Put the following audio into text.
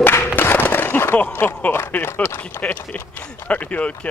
Are you okay? Are you okay?